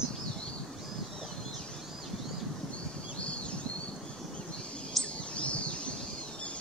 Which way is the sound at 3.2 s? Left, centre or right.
Left.